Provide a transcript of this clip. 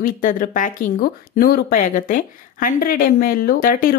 With ಅದ್ರ packing 100 ರೂಪಾಯಿ ಆಗುತ್ತೆ. 100 ml 30.